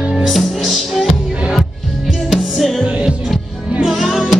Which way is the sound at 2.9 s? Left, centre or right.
Right.